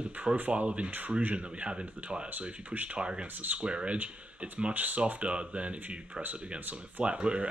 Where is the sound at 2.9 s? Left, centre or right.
Right.